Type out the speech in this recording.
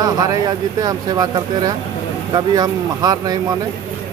हारे या जीते हम सेवा करते रहे, कभी हम हार नहीं माने।